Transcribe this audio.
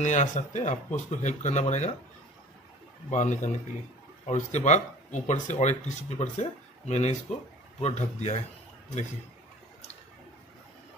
नहीं आ सकते, आपको उसको हेल्प करना पड़ेगा बाहर निकालने के लिए। और उसके बाद ऊपर से और एक टिश्यू पेपर से मैंने इसको पूरा ढक दिया है। देखिए।